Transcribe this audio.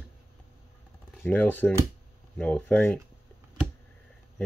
Nelson, Noah Fant.